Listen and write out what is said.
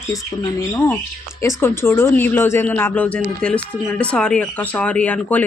తీసుకున్నా నేను, వేసుకొని చూడు, నీ బ్లౌజ్ ఏందో నా బ్లౌజ్ ఏందో తెలుస్తుంది అంటే, సారీ అక్క సారీ అనుకోలేదు.